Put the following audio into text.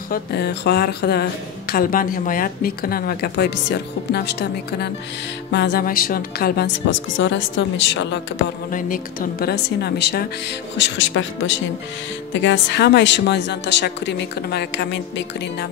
خود خواهر خود قلبا حمایت می‌کنن و گپای بسیار خوب نوشته می‌کنن. من از همشون قلبا سپاسگزار هستم. انشالله که به آرمانای نیکتان برسین و همیشه خوش خوشبخت باشین. دیگه از همه شما عزیزان تشکری می‌کنم. اگه کامنت می‌کنین.